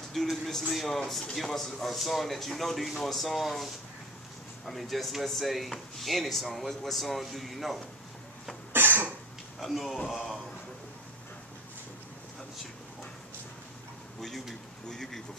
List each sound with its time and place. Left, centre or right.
0.1 s speech: centre
8.7 s cough: right
9.6 s speech: centre
10.0 s a man's voice: centre
14.9 s speech: centre